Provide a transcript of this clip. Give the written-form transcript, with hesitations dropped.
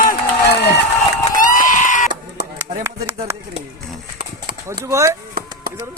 अरे मदर इधर देख रही है। फौजू भाई इधर।